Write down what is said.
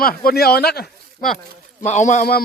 มา คนนี้เอานัก มา มา เอามา เอามา